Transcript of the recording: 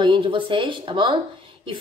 Joinha de vocês, tá bom? E